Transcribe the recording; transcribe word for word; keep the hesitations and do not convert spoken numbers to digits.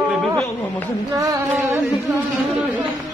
P B B Allah.